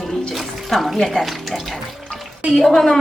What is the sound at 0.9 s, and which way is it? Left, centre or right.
Speech, centre.